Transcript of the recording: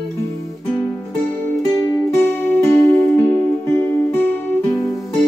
(no speech)